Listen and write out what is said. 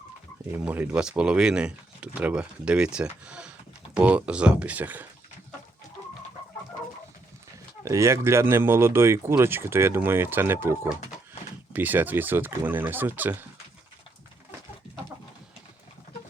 І може й 2,5. Тут треба дивитися по записях. Як для немолодої курочки, то я думаю, це неплохо. 50% вони несуться.